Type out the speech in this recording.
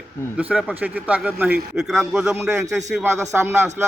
दुसऱ्या पक्षाची ताकद नाही. विक्रांत गोजमगुंडे यांच्याशी माझा सामना असला.